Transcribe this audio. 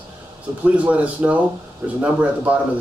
So please let us know. There's a number at the bottom of the